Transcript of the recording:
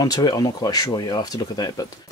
Onto it, I'm not quite sure yet, I'll have to look at that, but